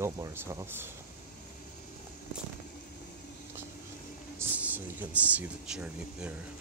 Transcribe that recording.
Ilmar's house. So you can see the journey there.